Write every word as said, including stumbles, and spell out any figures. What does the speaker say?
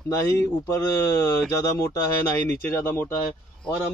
ना ही ऊपर ज़्यादा मोटा है, ना ही नीचे ज़्यादा मोटा है। और हम।